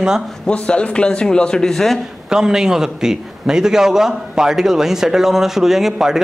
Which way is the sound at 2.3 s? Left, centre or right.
Centre.